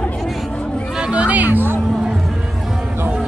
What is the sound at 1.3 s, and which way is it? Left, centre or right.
Music, right.